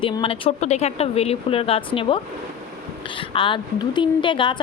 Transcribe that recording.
মানে ছোট্ট দেখে একটা বেলি ফুলের গাছ নেব। আর দু তিনটে গাছ।